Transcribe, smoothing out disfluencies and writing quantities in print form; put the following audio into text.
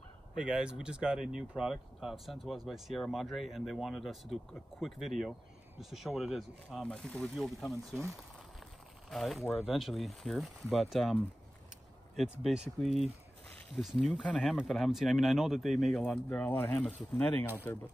Hey guys, we just got a new product sent to us by Sierra Madre, and they wanted us to do a quick video just to show what it is. I think the review will be coming soon, or eventually here, but it's basically this new kind of hammock that I haven't seen. I mean, I know that they make a lot, there are a lot of hammocks with netting out there, but